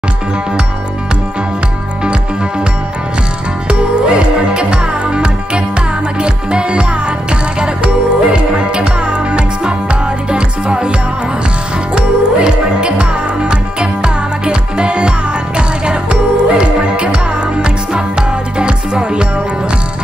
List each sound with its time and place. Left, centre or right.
3.6 s music: right
11.9 s music: right